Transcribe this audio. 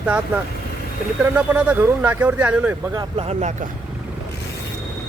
आहात ना? तर मित्रांनो, आपण आता घरून नाक्यावरती आलेलो आहे. बघा आपला हा नाका.